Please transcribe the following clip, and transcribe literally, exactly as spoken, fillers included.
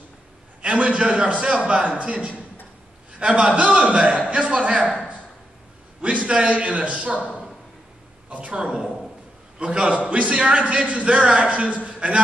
and we judge ourselves by intention. And by doing that, guess what happens? We stay in a circle of turmoil because we see our intentions, their actions, and now